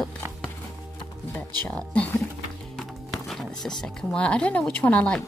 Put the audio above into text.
Bad shot. That's the second one. I don't know which one I like.